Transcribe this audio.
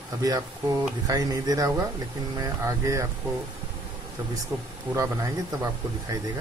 अभी आपको दिखाई नहीं दे रहा होगा, लेकिन मैं आगे आपको जब इसको पूरा बनाएंगे तब आपको दिखाई देगा।